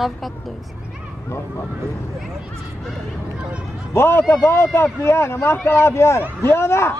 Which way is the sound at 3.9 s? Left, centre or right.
Left.